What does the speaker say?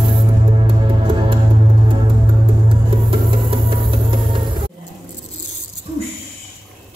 Push.